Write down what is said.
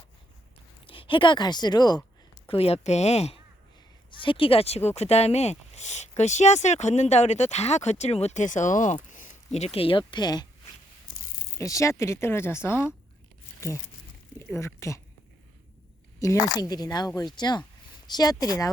해가 갈수록 그 옆에 새끼가 치고 그 다음에 그 씨앗을 걷는다 그래도 다 걷지를 못해서 이렇게 옆에 씨앗들이 떨어져서 이렇게 1년생들이 나오고 있죠. 씨앗들이 나오고.